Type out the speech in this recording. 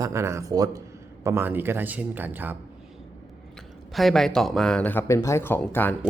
ร้างอนาคต ประมาณนี้ก็ได้เช่นกันครับ ไพ่ใบต่อมานะครับเป็นไพ่ของการอ